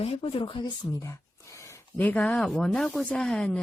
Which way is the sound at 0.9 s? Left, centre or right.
Left.